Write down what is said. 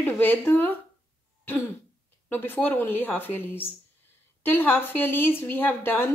With no, before only half yearlies. Till half yearlies we have done.